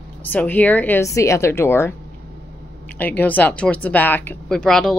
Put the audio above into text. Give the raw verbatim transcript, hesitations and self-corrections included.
So here is the other door. It goes out towards the back. We brought a